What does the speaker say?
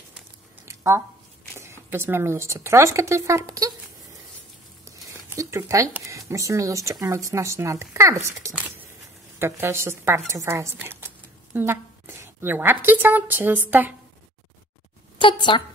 O, weźmiemy jeszcze troszkę tej farbki. I tutaj musimy jeszcze umyć nasze nadgarstki. To też jest bardzo ważne. No, i łapki są czyste. To co?